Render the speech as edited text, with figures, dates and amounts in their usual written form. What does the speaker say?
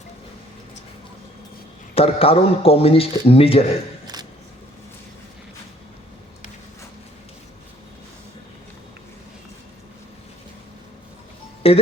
তার কারণ কমিউনিস্ট নিজেরাই।